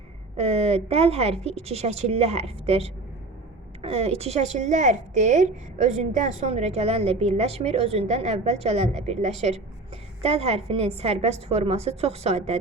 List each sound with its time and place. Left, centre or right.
0.3 s a woman's voice: right